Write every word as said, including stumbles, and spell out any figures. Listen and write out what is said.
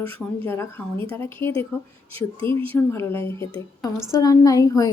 রসুন যারা খাওনি তারা খেয়ে দেখো, সত্যিই ভীষণ ভালো লাগে খেতে। সমস্ত রান্নাই হয়ে।